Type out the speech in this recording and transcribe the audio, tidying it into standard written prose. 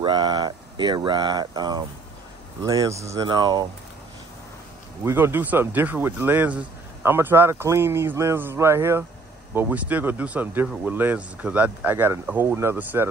Ride, air ride, lenses and all. We gonna do something different with the lenses. I'm gonna try to clean these lenses right here, but we still gonna do something different with lenses because I got a whole nother set of